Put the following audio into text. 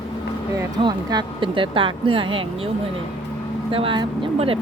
แดดร้อนคักเป็นแต่ตากเนื้อแห้งอยู่มื้อนี้ แต่ว่ายังบ่ได้